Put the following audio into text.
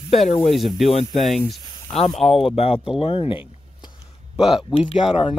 Better ways of doing things. I'm all about the learning. But we've got our